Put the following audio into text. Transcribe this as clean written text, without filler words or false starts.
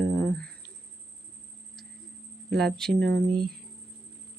তো লাভ চিহ্ন আমি।